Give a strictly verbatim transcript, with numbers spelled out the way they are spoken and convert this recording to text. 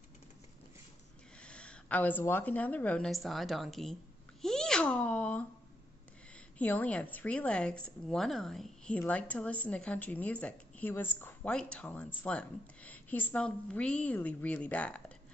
I was walking down the road and I saw a donkey. Hee-haw! He only had three legs, one eye. He liked to listen to country music. He was quite tall and slim. He smelled really, really bad.